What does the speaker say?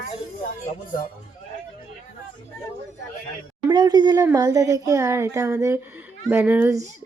আমরা উঠেছিলাম মালদা থেকে, আর এটা আমাদের বেনারস।